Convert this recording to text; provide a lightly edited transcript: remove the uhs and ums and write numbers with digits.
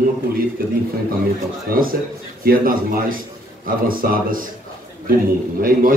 Uma política de enfrentamento ao câncer que é das mais avançadas do mundo, né? E nós